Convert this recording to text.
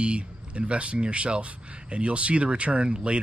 Investing yourself, and you'll see the return later.